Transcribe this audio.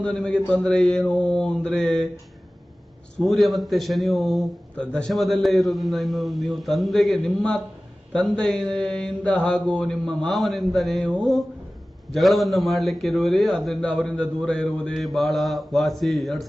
ನಿಮಗೆ ತೊಂದರೆ ಏನು ಅಂದರೆ, ಸೂರ್ಯ ಮತ್ತು ಶನಿಯು ದಶಮದಲ್ಲೇ ಇರುವುದರಿಂದ ನೀವು ತಂದೆಗೆ, ನಿಮ್ಮ ತಂದೆಯಿಂದ ಹಾಗೂ ನಿಮ್ಮ ಮಾವನಿಂದ ನೀವು ಜಗಳವನ್ನು ಮಾಡಲಿಕ್ಕಿರುವಿರಿ. ಆದ್ದರಿಂದ ಅವರಿಂದ ದೂರ ಇರುವುದೇ ಬಹಳ ವಾಸಿ.